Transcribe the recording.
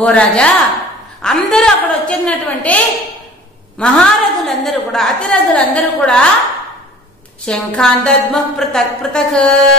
ఓ రాజా, అందరూ అక్కడ వచ్చినటువంటి మహారథులందరూ కూడా, అతిరథులందరూ కూడా శంఖాన్ దద్మః పృథక్ పృథక్.